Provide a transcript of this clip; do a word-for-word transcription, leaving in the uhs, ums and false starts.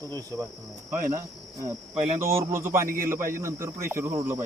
तोच विषय, बाकी नाही. होय ना? हं, पहिल्यांदा ओव्हरफ्लोचं पाणी गेलं पाहिजे, नंतर प्रेशर सोडलं पाहिजे.